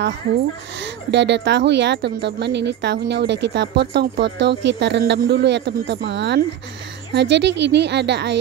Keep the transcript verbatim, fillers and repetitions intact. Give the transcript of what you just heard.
Tahu, udah ada tahu ya teman-teman. Ini tahunya udah kita potong-potong, kita rendam dulu ya teman-teman. Nah, jadi ini ada ayam.